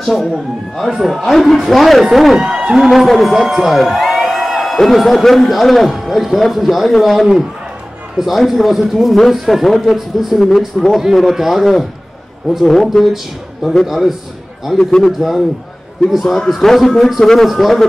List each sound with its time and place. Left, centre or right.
0.0 s a man's voice: centre
2.4 s speech: centre
2.8 s a man's voice: centre
14.9 s a man's voice: centre
15.1 s a man's voice: centre